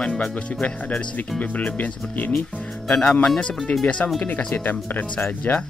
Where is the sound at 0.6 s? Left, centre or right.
Left.